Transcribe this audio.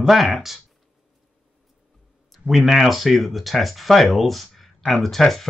That, we now see that the test fails, and the test